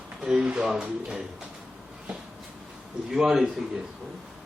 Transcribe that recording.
A 더하기 A. 유한의 세계에서.